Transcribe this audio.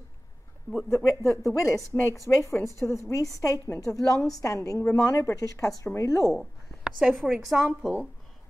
The Willis makes reference to the restatement of long-standing Romano-British customary law. So, for example,